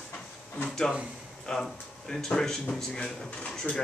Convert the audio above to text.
We've done an integration using a trigger.